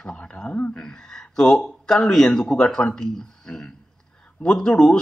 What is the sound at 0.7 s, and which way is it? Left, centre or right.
A man's voice, centre.